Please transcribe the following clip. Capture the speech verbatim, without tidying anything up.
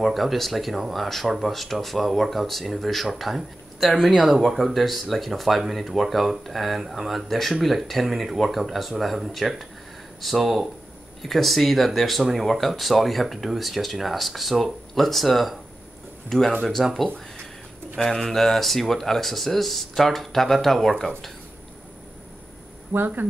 Workout is like, you know, a short burst of uh, workouts in a very short time. There are many other workout. There's like, you know, five minute workout, and um, uh, there should be like ten minute workout as well. I haven't checked. So you can see that there's so many workouts. So all you have to do is just, you know, ask. So let's uh, do another example and uh, see what Alexa says. Start Tabata workout. Welcome.